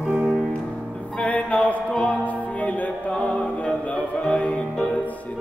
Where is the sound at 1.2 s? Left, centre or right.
Left.